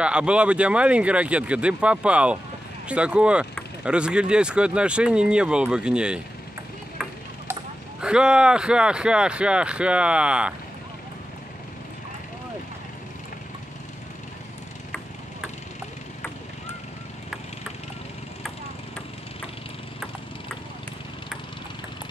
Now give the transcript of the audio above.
А была бы у тебя маленькая ракетка, ты попал. Что такого разгильдяйского отношения не было бы к ней. Ха-ха-ха-ха-ха!